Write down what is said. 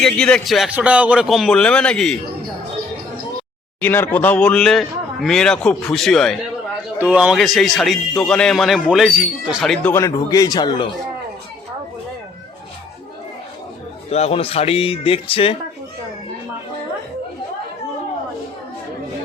কি দেখছো? 100 টাকা করে কম্বল নেবে নাকি? কেনার কথা বললে মেয়েরা খুব খুশি হয়। তো আমাকে সেই শাড়ির দোকানে মানে বলেছি, তো শাড়ির দোকানে ঢুকেই ছাড়লো। তো এখন শাড়ি দেখছে।